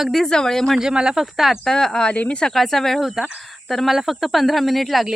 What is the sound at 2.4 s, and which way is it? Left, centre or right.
Speech, centre.